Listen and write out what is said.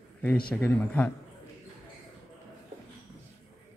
可以写给你们看。